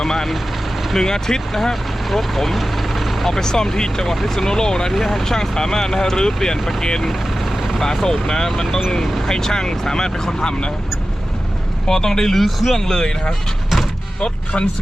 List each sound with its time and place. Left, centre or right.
0.0 s speech: centre
2.0 s speech: centre
8.0 s speech: centre
11.9 s speech: centre